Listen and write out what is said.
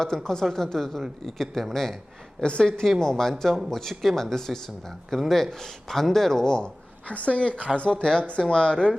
같은 컨설턴트들 있기 때문에 SAT 뭐 만점 뭐 쉽게 만들 수 있습니다. 그런데 반대로 학생이 가서 대학 생활을